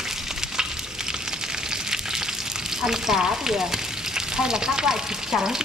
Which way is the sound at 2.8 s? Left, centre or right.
Centre.